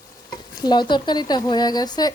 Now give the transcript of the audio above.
লাউ তরকারিটা হয়ে গেছে।